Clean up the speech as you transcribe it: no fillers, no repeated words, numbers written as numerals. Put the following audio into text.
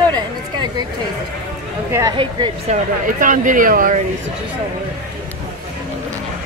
Soda, and it's got a grape taste. Okay, I hate grape soda. It's on video already, so just hold it.